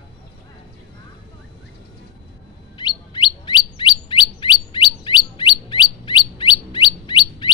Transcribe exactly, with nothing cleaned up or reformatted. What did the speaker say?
(no speech)